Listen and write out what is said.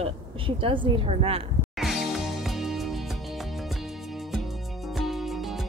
She does need her nap.